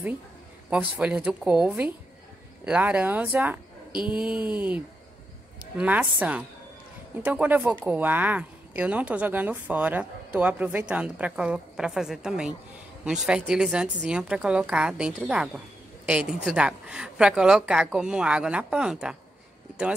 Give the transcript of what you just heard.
Com as folhas do couve, laranja e maçã. Então, quando eu vou coar, eu não tô jogando fora, tô aproveitando pra fazer também uns fertilizantezinhos pra colocar dentro d'água. É, dentro d'água. Pra colocar como água na planta. Então,